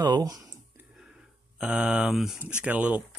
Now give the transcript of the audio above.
It's got a little